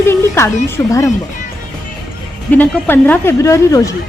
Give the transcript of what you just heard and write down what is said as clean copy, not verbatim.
दिंडी काढून शुभारंभ. दिनांक 15 फेब्रुवारी रोजी.